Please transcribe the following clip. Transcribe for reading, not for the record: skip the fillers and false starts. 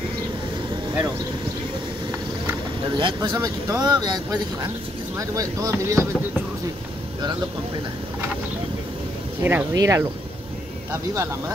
Pero ya después se me quitó, ya después dije, anda, chiquis, madre, güey, toda mi vida vendí churros y llorando con pena. Míralo, míralo. Está viva la madre.